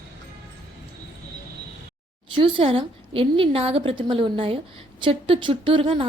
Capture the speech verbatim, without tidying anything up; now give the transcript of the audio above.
చూసారా ఎన్ని నాగ ప్రతిమలు ఉన్నాయో? చెట్టు చుట్టూరుగా.